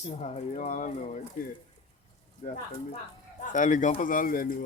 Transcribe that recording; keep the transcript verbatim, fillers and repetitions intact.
ఏం ఆనందం. చాలు, గంప చాలు నువ్వు.